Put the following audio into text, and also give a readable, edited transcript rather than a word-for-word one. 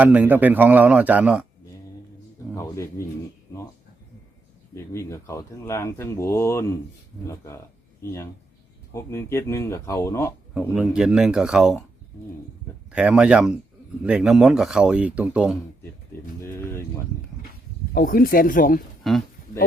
วันหนึ่งต้องเป็นของเราเนาะอาจารย์เนาะ แม่นก็เขาเด็กวิ่งเนาะ เด็กวิ่งกับเขาทั้งล่างทั้งบน แล้วก็นี่ยัง6171กับเขาเนาะ 6171กับเขา แถมมาย้ำเลขน้ำมนต์กับเขาอีกตรง เต็มเต็มๆเลยงวดนี้ เอาขึ้น120,000 ๆ หึ ได้